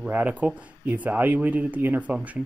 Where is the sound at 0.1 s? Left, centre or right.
Right.